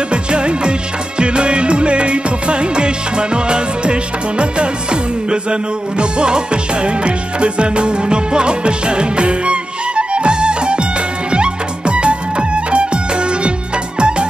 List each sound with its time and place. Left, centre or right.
0.1 s music of bollywood: right
1.2 s music: right